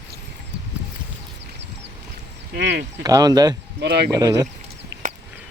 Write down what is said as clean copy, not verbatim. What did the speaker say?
काय म्हणताय? बरं. बरं आहे ना?